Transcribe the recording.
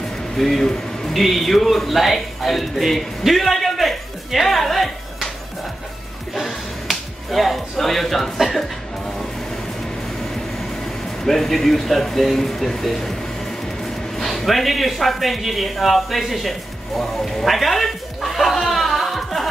Do you like Albaik? Do you like Albaik? Yeah, I like. Yeah. Now your chance. When did you start playing PlayStation? When did you start playing GTA, PlayStation? Wow. I got it?